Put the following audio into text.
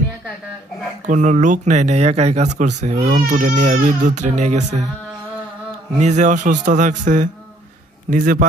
কোনো লোক নেই নাই, একাই কাজ করছে। ওই অন্তুরে নিয়ে বিদ্যুৎ নিয়ে গেছে, নিজে অসুস্থ থাকছে, নিজে।